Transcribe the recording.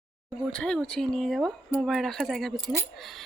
গুছিয়ে নিয়ে যাবো, মোবাইল রাখা জায়গা পেছি না।